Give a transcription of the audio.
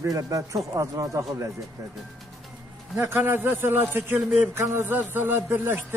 Belə çox acınacaqlı vəziyyətdədir. Nə kanalizasiyalar çəkilməyib, kanalizasiyalar birləşdirilməyib.